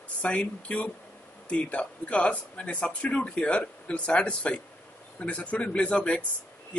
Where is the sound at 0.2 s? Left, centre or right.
Left.